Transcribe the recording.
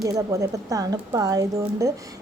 ചെയ്താൽ പോരെ. ഇപ്പം തണുപ്പായതുകൊണ്ട്.